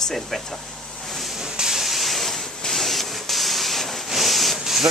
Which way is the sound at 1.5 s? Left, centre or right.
Centre.